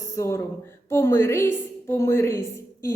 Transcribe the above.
Сором. Помирись, помирись. І